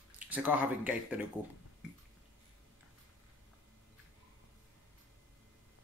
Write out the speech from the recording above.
Se kahvin keittely, kun.